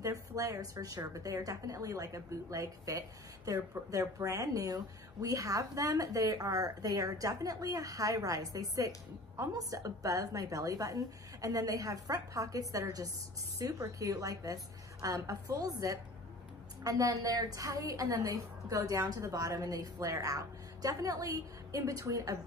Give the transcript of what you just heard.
They're flares for sure, but they are definitely like a bootleg fit. They're brand new. We have them. They are definitely a high rise. They sit almost above my belly button, and then they have front pockets that are just super cute like this, a full zip, and then they're tight, and then they go down to the bottom and they flare out. Definitely in between a